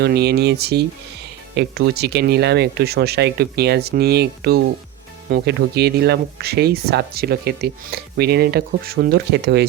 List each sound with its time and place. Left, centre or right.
0.0 s speech: right